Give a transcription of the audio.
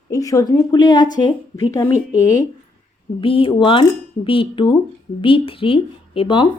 এই সজনে ফুলে আছে vitamin A, B1, B2, B3 এবং।